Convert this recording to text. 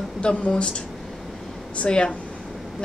the most. So yeah.